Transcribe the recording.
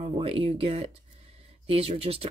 Of what you get. These are just a